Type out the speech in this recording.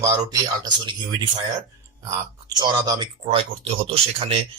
12টি ultrasonic humidifier চড়া দামে ক্রয় করতে হতো। সেখানে